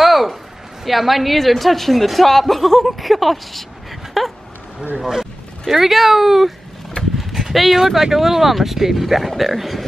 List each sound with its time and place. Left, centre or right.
0.0 s a sound: centre
0.8 s a woman's voice: centre
5.0 s speech: centre
7.0 s vehicle: left
7.5 s a woman's voice: centre